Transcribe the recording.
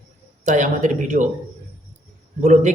তাই আমাদের ভিডিওগুলো।